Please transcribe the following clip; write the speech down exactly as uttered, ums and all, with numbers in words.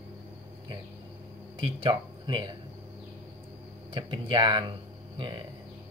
ที่เจาะเนี่ย จะเป็นยาง